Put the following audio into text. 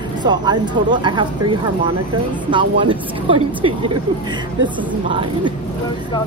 So in total, I have 3 harmonicas. Not one is going to you. This is mine.